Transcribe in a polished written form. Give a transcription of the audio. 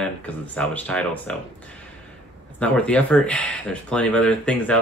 because of the salvage title, so it's not worth the effort. There's plenty of other things out